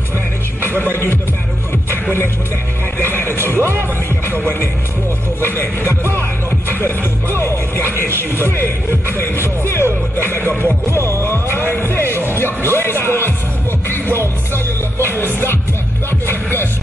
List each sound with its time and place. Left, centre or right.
0.9 s music: left
3.0 s music: left
5.4 s music: left
7.9 s a sound: left
9.2 s music: left
14.2 s music: right
15.0 s music: left